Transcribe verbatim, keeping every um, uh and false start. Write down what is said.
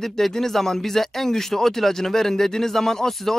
Gidip dediğiniz zaman bize en güçlü ot ilacını verin dediğiniz zaman o size